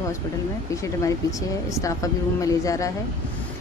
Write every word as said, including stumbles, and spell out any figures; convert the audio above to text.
Hospital में। Patient हमारे पीछे है, स्टाफ अभी रूम में ले जा रहा है।